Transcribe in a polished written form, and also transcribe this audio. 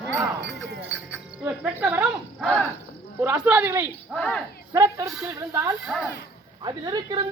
இவர் பெற்ற வரம் ஒரு அசுராதிகளை சிரத்தெடுத்து விழுந்தால் அதில் இருக்கிற.